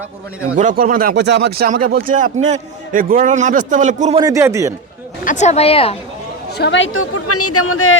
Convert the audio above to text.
গোড়া কোরবানি দেন কইছে আমাকে, সে আমাকে বলছে আপনি এই গোড়াটা না বেচতে পারলে কুরবানি দিয়ে দিয়েন। আচ্ছা ভাইয়া, সবাই তো কুরবানি ঈদের মধ্যে।